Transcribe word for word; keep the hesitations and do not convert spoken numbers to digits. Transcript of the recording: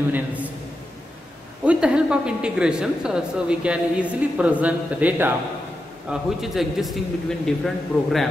Convenience. With the help of integrations, uh, so we can easily present the data uh, which is existing between different programs.